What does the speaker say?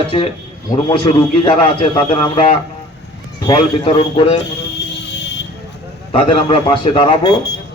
আছে, মুমূর্ষু রুগী যারা আছে তাদের আমরা ফল বিতরণ করে তাদের আমরা পাশে দাঁড়াবো।